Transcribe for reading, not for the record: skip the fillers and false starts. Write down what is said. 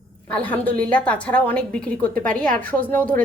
আলহামদুলিল্লাহ। তাছাড়াও অনেক বিক্রি করতে পারি। আর সজনেও ধরে।